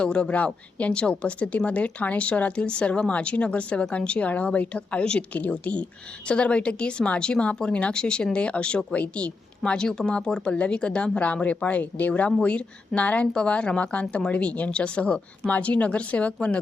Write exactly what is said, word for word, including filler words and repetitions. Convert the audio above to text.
सौरभ राव यांच्या उपस्थितीमध्ये ठाणे शहरातील सर्व माजी नगरसेवकांची आढावा बैठक आयोजित केली होती. सदर बैठकीस माजी महापौर मीनाक्षी शिंदे, अशोक वैती, माजी उपमहापौर पल्लवी कदम, राम रेपाळे, देवराम भोईर, नारायण पवार, रमाकांत मडवी यांच्यासह माजी नगरसेवक व.